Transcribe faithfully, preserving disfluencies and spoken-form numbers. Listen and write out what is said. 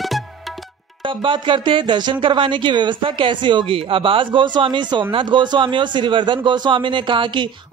अब बात करते हैं दर्शन करवाने की व्यवस्था कैसी होगी। अब्बास गोस्वामी, सोमनाथ गोस्वामी और श्रीवर्धन गोस्वामी ने कहा कि।